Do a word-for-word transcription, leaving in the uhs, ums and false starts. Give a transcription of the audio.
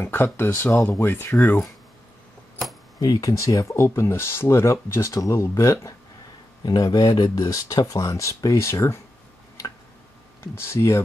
And cut this all the way through. Here you can see I've opened the slit up just a little bit, and I've added this Teflon spacer. You can see I've